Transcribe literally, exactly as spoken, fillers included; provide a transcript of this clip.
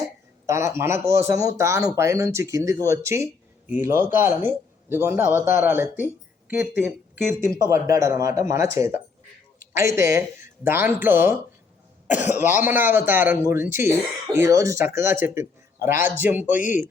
తన మన కోసము తాను పైనుంచి కిందికి వచ్చి ఈ లోకాలని ఇదిగోండి అవతారాలు ఎత్తి కీర్తి కీర్తింపబడ్డాడనమాట మన చేత. అయితే దాంట్లో వామనావతారం గురించి ఈరోజు చక్కగా చెప్పింది. రాజ్యం పోయి.